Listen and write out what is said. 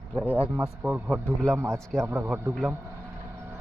প্রায় এক মাস পর ঘর ঢুকলাম, আজকে আমরা ঘর ঢুকলাম।